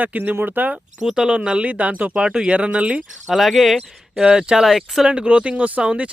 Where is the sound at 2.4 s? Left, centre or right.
Right.